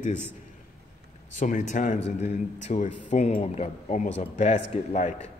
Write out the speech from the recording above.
This so many times, and then until it formed almost a basket-like.